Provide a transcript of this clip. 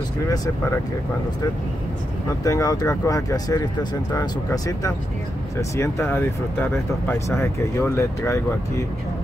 Suscríbese para que cuando usted no tenga otra cosa que hacer y esté sentado en su casita, se sienta a disfrutar de estos paisajes que yo le traigo aquí.